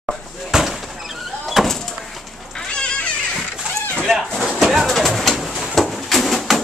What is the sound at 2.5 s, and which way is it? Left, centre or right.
Cat, centre.